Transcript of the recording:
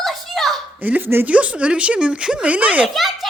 Elif ne diyorsun? Öyle bir şey mümkün mü Elif? Gerçek.